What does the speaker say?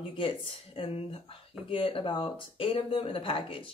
You get about 8 of them in a package.